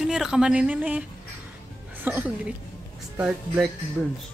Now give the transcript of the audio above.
Ini rekaman ini nih. Oh gini. Start Blackburns.